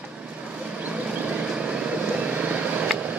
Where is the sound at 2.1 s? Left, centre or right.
Right.